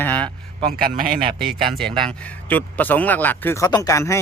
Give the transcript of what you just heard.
ฮะป้องกันไม่ให้แหนบตีกันเสียงดัง จุดประสงค์หลัก ๆ คือเขาต้องการให้